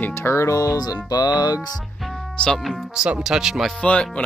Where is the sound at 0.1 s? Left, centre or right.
Left.